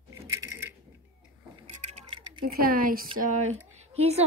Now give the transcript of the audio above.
Okay, so here's